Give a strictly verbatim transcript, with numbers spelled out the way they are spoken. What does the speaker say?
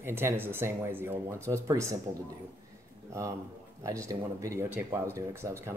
Antenna's the same way as the old one, so it's pretty simple to do. Um, I just didn't want to videotape while I was doing it because I was kind of